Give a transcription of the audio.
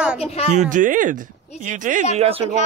You did. You did. You guys were going.